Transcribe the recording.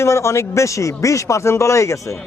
পরিমাণ অনেক বেশি, 20% তলায় গেছে।